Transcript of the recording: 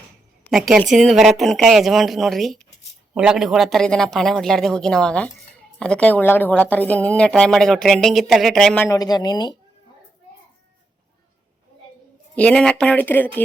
ನಾ ಕೆಲ್ಸದಿಂದ ಬರೋ ತನಕ ಯಜಮಾನ್ರು ನೋಡ್ರಿ ಉಳ್ಳಾಗಡ್ಡಿ ಹೋಳತ್ತಾರ. ಇದನ್ನ ಪಾಣೆ ಹೊಡ್ಲಾರ್ದೆ ಹೋಗಿನವಾಗ ಅದಕ್ಕೆ ಉಳ್ಳಾಗಡ್ಡಿ ಹೋಳತ್ತಾರ. ಇದು ನಿನ್ನೆ ಟ್ರೈ ಮಾಡಿದ್ರು, ಟ್ರೆಂಡಿಂಗ್ ಇತ್ತಲ್ರಿ, ಟ್ರೈ ಮಾಡಿ ನೋಡಿದ್ರು ನಿನ್ನೆ. ಏನೇನು ಹಾಕಿ ಪಾಣೆ ಹೊಡಿತೀರಿ ಇದಕ್ಕೆ?